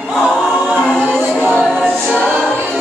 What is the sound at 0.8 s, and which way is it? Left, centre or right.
Choir, centre.